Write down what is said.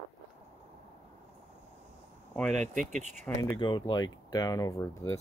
Alright, I think it's trying to go like down over this.